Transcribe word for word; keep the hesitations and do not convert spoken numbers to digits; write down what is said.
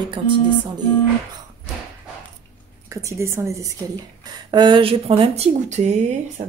Quand il descend les... Quand il descend les escaliers. Euh, je vais prendre un petit goûter. Ça